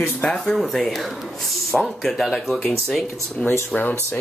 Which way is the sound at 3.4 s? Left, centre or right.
Centre.